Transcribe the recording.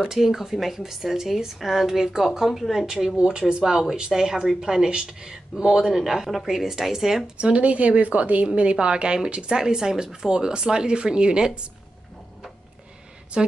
Got tea and coffee making facilities, and we've got complimentary water as well, which they have replenished more than enough on our previous days here. So underneath here we've got the minibar again, which is exactly the same as before. We've got slightly different units. So